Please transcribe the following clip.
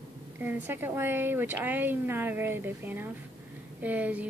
And the second way, which I'm not a very big fan of, is you